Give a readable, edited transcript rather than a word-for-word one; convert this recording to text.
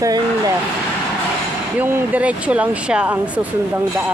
Turn left. Yung diretso lang siya ang susundang daan.